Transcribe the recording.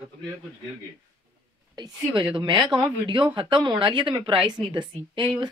खत्म नहीं है, कुछ गिर गए। इसी वजह तो मैं कहूँ वीडियो खत्म होने वाली है तो मैं प्राइस नहीं दसी।